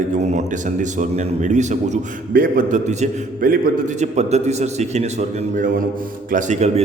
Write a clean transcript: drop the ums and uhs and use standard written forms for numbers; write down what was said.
કે હું નોટેશનથી સ્વરજ્ઞાન મેળવી શકું છું. બે પદ્ધતિ છે. પહેલી પદ્ધતિ છે પદ્ધતિસર શીખીને સ્વરજ્ઞાન મેળવવાનું, ક્લાસિકલ.